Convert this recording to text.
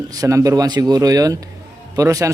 Sa number 1 siguro yon. Pero sa